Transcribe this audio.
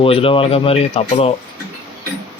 వదిలేవాలి కదా మరి, తప్పదు.